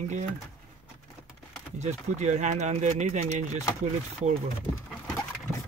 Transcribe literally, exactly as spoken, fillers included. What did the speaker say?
You just put your hand underneath and then just pull it forward.